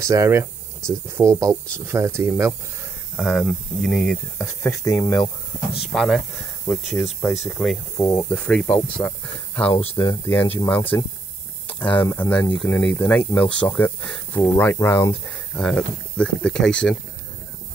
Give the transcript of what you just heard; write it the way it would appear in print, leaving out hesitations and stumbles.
Area to 4 bolts 13mm. You need a 15mm spanner, which is basically for the 3 bolts that house the engine mounting. And then you're going to need an 8mm socket for right round the casing.